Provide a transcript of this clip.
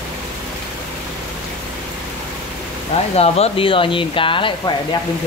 Đấy, giờ vớt đi rồi nhìn cá lại khỏe đẹp bình thường.